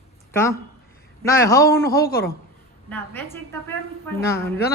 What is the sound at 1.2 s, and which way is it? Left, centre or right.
Speech, centre.